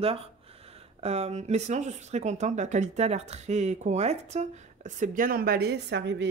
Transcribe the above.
Mais sinon, je suis très contente. La qualité a l'air très correcte. C'est bien emballé. C'est arrivé.